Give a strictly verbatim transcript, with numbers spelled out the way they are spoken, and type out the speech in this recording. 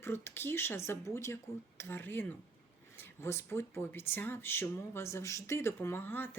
Пруткіша за будь-яку тварину. Господь пообіцяв, що мова завжди допомагатиме.